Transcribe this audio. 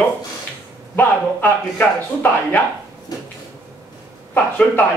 Vado a cliccare su taglia, faccio il taglio.